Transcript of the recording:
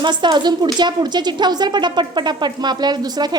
मस्त. अजून पुढच्या पुढच्या चिठ्ठ्या उचल पटापट पटापट. मग आपल्याला दुसरा खेळ.